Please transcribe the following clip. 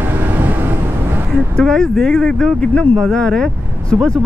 तो गाइस देख सकते हो कितना मज़ा आ रहा है सुबह सुबह।